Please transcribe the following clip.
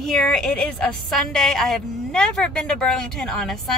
Here it is a Sunday. I have never been to Burlington on a Sunday.